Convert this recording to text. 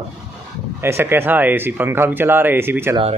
ऐसा कैसा है एसी, पंखा भी चला रहा है, एसी भी चला रहा है।